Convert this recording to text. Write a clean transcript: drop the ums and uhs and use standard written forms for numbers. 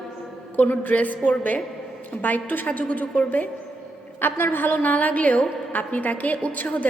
কোনো ড্রেস পরবে বা একটু সাজুগুজু করবে, আপনার ভালো না লাগলেও আপনি তাকে উৎসাহ।